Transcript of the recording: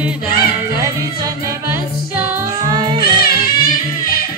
The daddy's on the bus go. I love you.